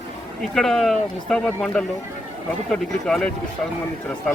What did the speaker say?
ఇక్కడ ముస్తాబాద్ మండలంలో ప్రభుత్వ డిగ్రీ కాలేజీకి సంబంధించిన స్థలం.